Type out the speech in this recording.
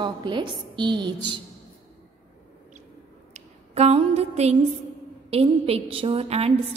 Chocolates each. Count the things in picture and